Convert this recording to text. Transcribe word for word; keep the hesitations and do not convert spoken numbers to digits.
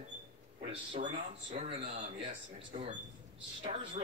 What is Suriname? Suriname, yes, next door. Stars.